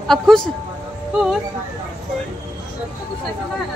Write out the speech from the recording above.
अब खुश? खुश।